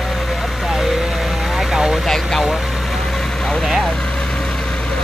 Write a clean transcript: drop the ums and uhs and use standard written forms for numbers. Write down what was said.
Ít xài hai cầu, xài cầu cầu rẻ rồi.